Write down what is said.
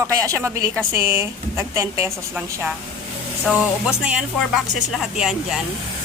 Kaya siya mabili kasi tag 10 pesos lang siya. So, ubos na yan. 4 boxes lahat yan dyan.